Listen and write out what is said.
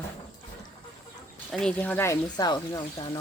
อันนี้ที่เขาได้มื้อเช้าพี่น้องจ้าเนาะ